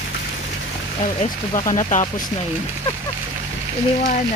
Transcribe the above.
LS ko baka natapos na yun. Iniwanan.